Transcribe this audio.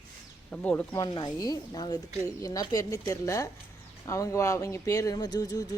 ரொம்ப ஒழுக்கமான நாய். நாங்கள் இதுக்கு என்ன பேருன்னே தெரில. அவங்க பேர் என்னமோ ஜூ ஜூ zoo.